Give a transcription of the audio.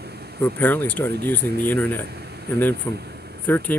who apparently started using the internet. And then from 13